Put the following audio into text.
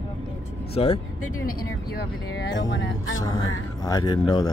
Sorry? They're doing an interview over there. I don't want to. Sorry. I didn't know that.